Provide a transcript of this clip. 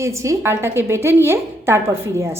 দিয়েছি, ডালটাকে বেটে নিয়ে তারপর ফিরে আসছি।